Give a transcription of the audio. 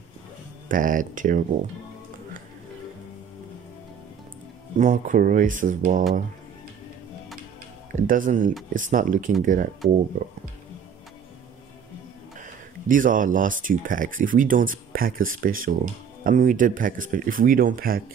Bad, terrible. Marco Reus as well. It's not looking good at all, bro. These are our last two packs. If we don't pack a special, I mean, we did pack a special. If we don't pack